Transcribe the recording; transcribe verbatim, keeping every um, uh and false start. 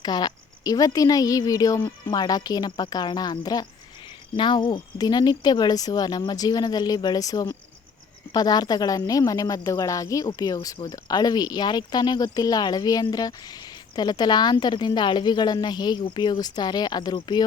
ನಮಸ್ಕಾರ. ಇವತ್ತಿನ ಈ ವಿಡಿಯೋ ಮಾಡೋಕ್ಕೇನಪ್ಪ ಕಾರಣ ಅಂದ್ರೆ, ನಾವು ದಿನನಿತ್ಯ ಬಳಸುವ, ನಮ್ಮ ಜೀವನದಲ್ಲಿ ಬಳಸುವ ಪದಾರ್ಥಗಳನ್ನೇ ಮನೆಮದ್ದುಗಳಾಗಿ ಉಪಯೋಗಿಸ್ಬೋದು. ಅಳವಿ ಯಾರಿಗೆ ತಾನೇ ಗೊತ್ತಿಲ್ಲ. ಅಳವಿ ಅಂದ್ರೆ ತಲತಲಾಂತರದಿಂದ ಅಳವಿಗಳನ್ನು ಹೇಗೆ ಉಪಯೋಗಿಸ್ತಾರೆ, ಅದ್ರ ಉಪಯೋಗ.